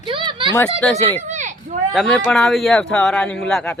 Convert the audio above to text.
મસ્ત છે. તમે પણ આવી ગયા થરાની મુલાકાત.